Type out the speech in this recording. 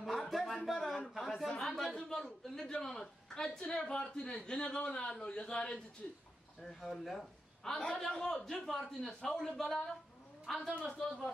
አንተ ዝም በል አሁን፣ አንተ ዝም በል። አንተ ዝም በሉ፣ እንደማመጥ። ቀጭኔ ፓርቲ ነኝ፣ የነገውን አያለሁ የዛሬን ትቼ። አንተ ደግሞ ጅብ ፓርቲ ነህ፣ ሰው ልበላ ነው። አንተ መስታወት ፓርቲ።